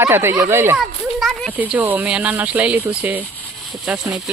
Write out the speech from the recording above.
માથા થઈ ગયો, જોઈ લે. જો મેં અનાનસ લઈ લીધું છે 50ની.